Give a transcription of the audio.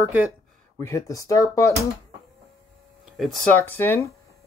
Circuit. We hit the start button. It sucks in.